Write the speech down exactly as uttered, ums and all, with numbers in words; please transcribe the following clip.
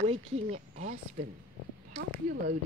Waking aspen, Populoides.